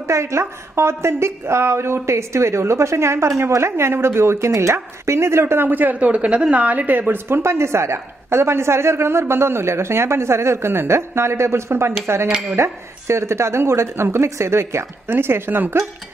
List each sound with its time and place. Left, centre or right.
0.0 s speech: right